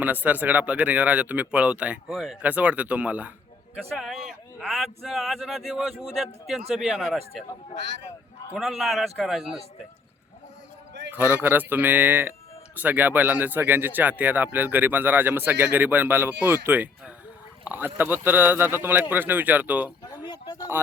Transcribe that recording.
म्हणा सर, सगळं आपला घरी राजा तुम्ही पळवताय. होय. कसं वाटतं तुम्हाला? कसं आहे, आज आज ना दिवस उद्या त्यांचं बी येणार असते, कोणाला नाराज करायचं नसतंय. खरोखरच तुम्ही सगळ्या बैलांना सगळ्यांचे चाहते आहेत. आपल्या गरिबांचा राजा मग सगळ्या गरिबांना पळतोय. आता तर आता तुम्हाला एक प्रश्न विचारतो.